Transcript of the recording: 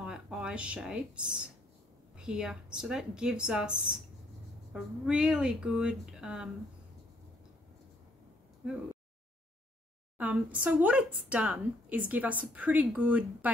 My eye shapes here. So that gives us a really good, so what it's done is give us a pretty good